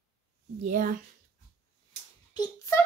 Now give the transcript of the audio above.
Yeah. Pizza.